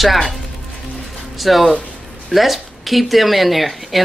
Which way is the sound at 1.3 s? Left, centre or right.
Centre.